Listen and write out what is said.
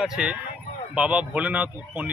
আছে বাবা ভোলেনাথ উৎপন্ন।